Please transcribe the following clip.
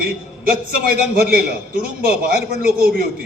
गच्च मैदान भरलेलं, तुडुंब, बाहेर पण लोक उभी होती.